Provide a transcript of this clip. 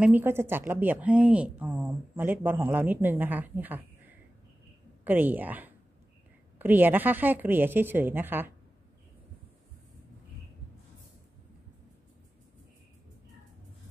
แม่มี่ก็จะจัดระเบียบให้ เมล็ดบอลของเรานิดนึงนะคะนี่ค่ะ เกลี่ย เกลี่ยนะคะแค่เกลี่ยเฉยๆนะคะ